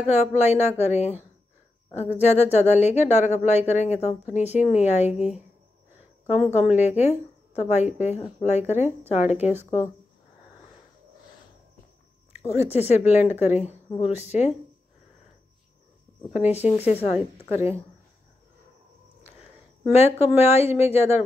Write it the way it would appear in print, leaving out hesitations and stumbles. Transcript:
Apply ना करें, अगर ज़्यादा ज़्यादा लेके डार्क अप्लाई करेंगे तो फिनिशिंग नहीं आएगी। कम कम लेके तब आई पे अप्लाई करें, झाड़ के उसको, और अच्छे से ब्लेंड करें ब्रश से, फिनिशिंग से साइड करें। मेकअप में आईज में ज़्यादा।